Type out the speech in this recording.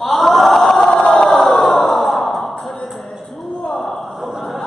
처리했네. 좋아.